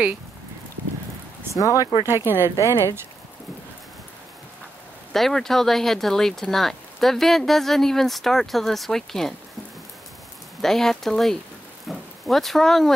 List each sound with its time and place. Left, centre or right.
1.5 s speech: left
2.0 s speech: right
5.1 s speech: centre
10.6 s speech: centre